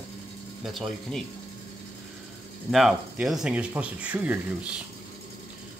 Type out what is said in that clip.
That's all you can eat. Now, the other thing, you're supposed to chew your juice.